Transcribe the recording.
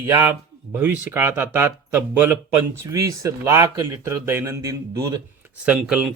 या भविष्यकाळात आता तब्बल 25 लाख लिटर दैनंदिन दूध संकलन.